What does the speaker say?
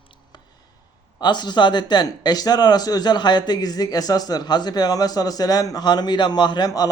Asr-ı Saadet'ten eşler arası özel hayatta gizlilik esastır. Hazreti Peygamber sallallahu aleyhi ve sellem hanımıyla mahrem